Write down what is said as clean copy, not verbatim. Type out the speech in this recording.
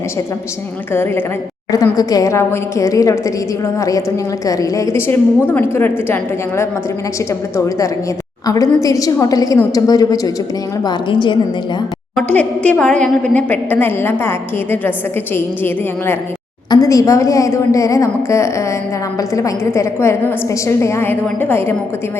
ക്ഷേത്രം. പക്ഷേ ഞങ്ങൾ കയറിയില്ല. കാരണം അവിടെ നമുക്ക് കയറാമോ, ഇനി കയറിയില്ല, അവിടുത്തെ രീതികളൊന്നും അറിയാത്തതുകൊണ്ട് ഞങ്ങൾ കയറിയില്ല. ഏകദേശം ഒരു 3 മണിക്കൂർ എടുത്തിട്ടാണ് കേട്ടോ ഞങ്ങൾ മധുര മീനാക്ഷി ടെമ്പിൾ തൊഴുതിറങ്ങിയത്. അവിടെ നിന്ന് തിരിച്ച് ഹോട്ടലിലേക്ക് 150 രൂപ ചോദിച്ചു. പിന്നെ ഞങ്ങൾ ബാർഗെയിൻ ചെയ്യാൻ നിന്നില്ല. ഹോട്ടലെത്തിയ പാടെ ഞങ്ങൾ പിന്നെ പെട്ടെന്ന് എല്ലാം പാക്ക് ചെയ്ത് ഡ്രസ്സൊക്കെ ചേഞ്ച് ചെയ്ത് ഞങ്ങൾ ഇറങ്ങി. അന്ന് ദീപാവലി ആയതുകൊണ്ട് തന്നെ നമുക്ക് എന്താണ് അമ്പലത്തിൽ ഭയങ്കര തിരക്കുമായിരുന്നു. സ്പെഷ്യൽ ഡേ ആയതുകൊണ്ട് വൈരമൂക്കുത്തിയും.